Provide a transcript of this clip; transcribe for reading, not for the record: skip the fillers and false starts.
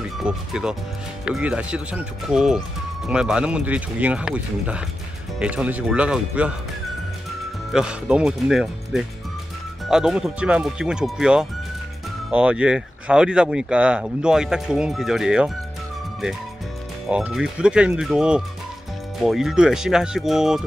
있고, 그래서 여기 날씨도 참 좋고 정말 많은 분들이 조깅을 하고 있습니다. 예, 저는 지금 올라가고 있고요. 야, 너무 덥네요. 네. 아, 너무 덥지만 뭐 기분 좋고요. 이제 가을이다 보니까 운동하기 딱 좋은 계절이에요. 네. 우리 구독자님들도 뭐 일도 열심히 하시고 또